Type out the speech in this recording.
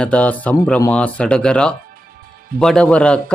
ಸಂಭ್ರಮ ಸಡಗರ. ಬಡವರ.